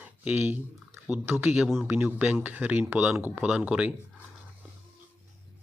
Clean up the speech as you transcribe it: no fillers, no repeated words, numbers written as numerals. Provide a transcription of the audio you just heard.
এই ঔদ্যোগিক এবং বিনিয়োগ ব্যাংক ঋণ প্রদান করে।